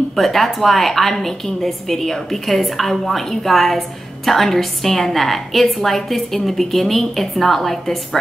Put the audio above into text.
But that's why I'm making this video, because I want you guys to understand that it's like this in the beginning, it's not like this